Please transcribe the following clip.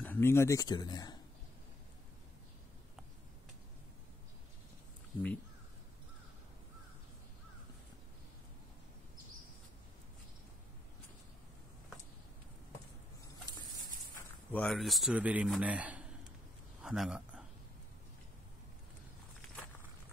実ができてるね。実。 Wild strawberry もね、花が。